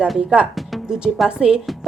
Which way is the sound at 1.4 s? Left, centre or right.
Right.